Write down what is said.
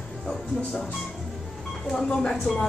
Oh, no sauce. Well, I'm going back to